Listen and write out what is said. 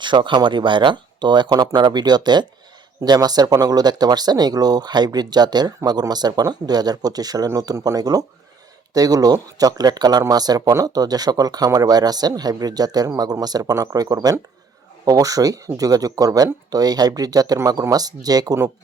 খামারি ভাইরা, তো এখন আপনারা ভিডিওতে যে মাছের পোনাগুলো দেখতে পাচ্ছেন এগুলো হাইব্রিড জাতের মাগুর মাছের পোনা, 2025 সালের নতুন পোনা এগুলো। তো এগুলো চকলেট কালার মাছের পোনা। তো যে সকল খামারি বাইরে আছেন হাইব্রিড জাতের মাগুর মাছের পোনা ক্রয় করবেন অবশ্যই যোগাযোগ করবেন। তো এই হাইব্রিড জাতের মাগুর মাছ যে কোনো